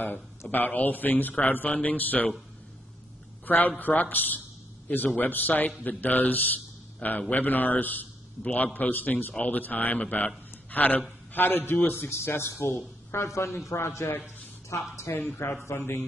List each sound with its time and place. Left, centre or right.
0.5 s a man's voice: left
3.4 s a man's voice: left
13.1 s a man's voice: left
15.7 s a man's voice: left